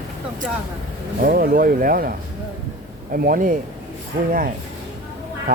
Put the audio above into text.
ต้องจ้างอ่ะ เออรวยอยู่แล้วนะ ไอ้หมอนี่พูดง่าย